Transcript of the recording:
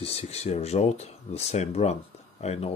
6 years old, the same brand. I know.